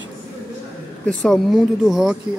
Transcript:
Pessoal, Mundo do Rock.